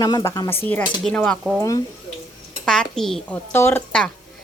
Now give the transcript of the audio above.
Naman baka masira sa ginawa kong patty o torta.